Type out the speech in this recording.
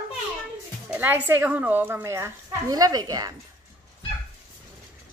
Jeg er ikke sikker, hun orker mere. Milla vil gerne.